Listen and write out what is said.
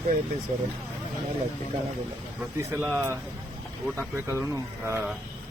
ಎಲ್ಲಿ ಸರ್? ಮೇಲೆ ಕಾಣೋದಿಲ್ಲ. ಪ್ರತಿ ಸಲ ಓಟ್ ಹಾಕ್ಬೇಕಾದ್ರೂ.